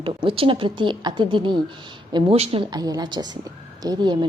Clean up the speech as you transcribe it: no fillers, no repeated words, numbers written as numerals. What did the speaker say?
వచ్చిన ప్రతి అతిథిని ఎమోషనల్ అయ్యేలా చేసింది. ఏది ఏమైనా.